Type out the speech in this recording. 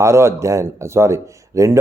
6వ అధ్యాయం, సారీ, 2వ.